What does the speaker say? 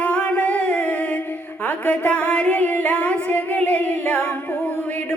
അകതാരിൽ ആശകളെല്ലാം പൂവിടും.